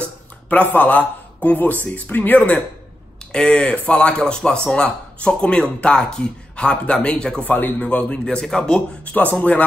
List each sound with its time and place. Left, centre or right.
0.0 s a sound: left
0.7 s a man's voice: left
3.3 s speech: centre
7.4 s speech: left; by 8.8 s centre
9.0 s speech: left